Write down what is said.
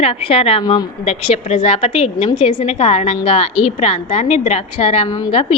ద్రాక్షారామం దక్ష ప్రజాపతి యజ్ఞం చేసిన కారణంగా ఈ ప్రాంతాన్ని ద్రాక్షారామంగా.